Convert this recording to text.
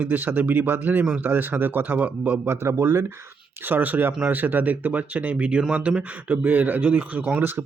সাথে বিড়ি বাঁধলেন এবং তাদের সাথে কথাবার্তা বললেন। সরাসরি আপনারা সেটা দেখতে পাচ্ছেন এই ভিডিওর মাধ্যমে। তো যদি কংগ্রেসকে।